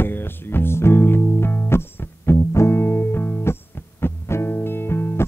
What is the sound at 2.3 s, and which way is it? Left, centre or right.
Music, left.